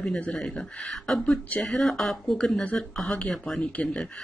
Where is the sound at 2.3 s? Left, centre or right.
Centre.